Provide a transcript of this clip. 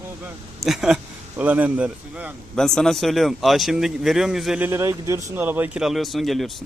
Ulan Ender. Ben sana söylüyorum. Aa, şimdi veriyorum 150 lirayı, gidiyorsun arabayı kiralıyorsun, geliyorsun.